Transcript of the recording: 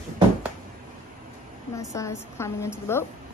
My son is climbing into the boat.